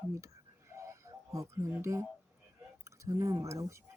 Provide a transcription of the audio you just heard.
합니다. 그런데 저는 말하고 싶.